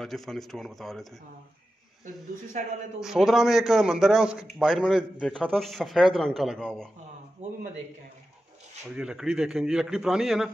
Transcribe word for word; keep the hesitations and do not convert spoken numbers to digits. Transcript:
Rajasthani stone बता रहे थे। हाँ, तो दूसरी साइड वाले तो सोदरा में एक मंदिर है, उसके बाहर मैंने देखा था सफेद रंग का लगा हुआ। हाँ, वो भी मैं देख के आया हूँ। और ये लकड़ी देखें, ये लकड़ी पुरानी है ना?